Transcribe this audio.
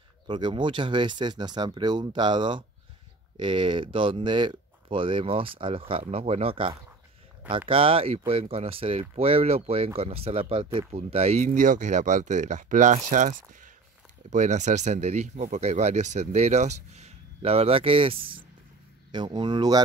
Porque muchas veces nos han preguntado dónde podemos alojarnos. Bueno, acá. Acá, y pueden conocer el pueblo, pueden conocer la parte de Punta Indio, que es la parte de las playas. Pueden hacer senderismo porque hay varios senderos. La verdad que es un lugar.